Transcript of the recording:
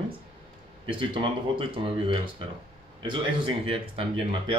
Estoy tomando fotos y tomé videos, pero eso significa que están bien mapeados.